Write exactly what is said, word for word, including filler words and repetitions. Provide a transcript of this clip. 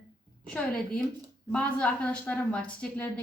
Şöyle diyeyim. Bazı arkadaşlarım var çiçeklerde.